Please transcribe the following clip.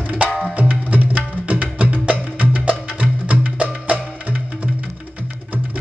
(no speech)